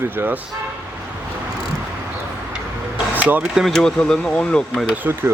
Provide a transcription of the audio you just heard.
Ayıracağız. Sabitleme cıvatalarını 10 lokmayla söküyoruz.